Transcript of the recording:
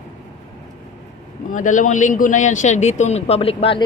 Mga 2 linggo na yan siya dito nagpabalik-balik.